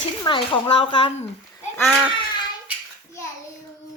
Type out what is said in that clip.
ชิ้นใหม่ของเรากัน อ่ะ อย่าลืม